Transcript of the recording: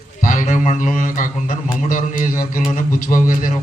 తాళ్ళరేవు మండలంలో కాకుండా మమ్ముడారు నియోజకవర్గంలోనే బుచ్చిబాబు గారి దగ్గర.